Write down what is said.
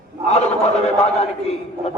నాలుగు పళ్ళ విభాగానికి.